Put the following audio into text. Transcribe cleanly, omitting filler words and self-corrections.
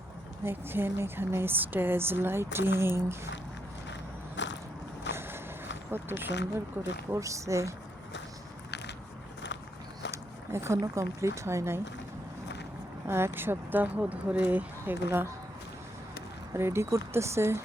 দেখেন এখানে stage lighting কত সুন্দর করে করছে, এখনো কমপ্লিট হয় নাই। এক সপ্তাহ ধরে এগুলা রেডি করতেছে।